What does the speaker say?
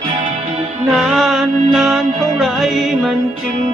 อีกนานนานเท่าไรมันจึง